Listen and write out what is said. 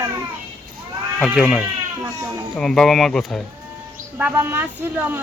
আর কেউ নাই? না, কেউ নাই। তোমার বাবা মা কোথায়? বাবা মা ছিল।